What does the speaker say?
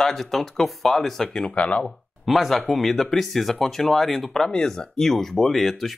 De tanto que eu falo isso aqui no canal. Mas a comida precisa continuar indo para a mesa e os boletos.